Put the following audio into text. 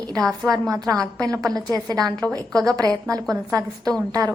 ఈ రాశివారు మాత్రం ఆగిపోయిన పనులు చేసే దాంట్లో ఎక్కువగా ప్రయత్నాలు కొనసాగిస్తూ ఉంటారు.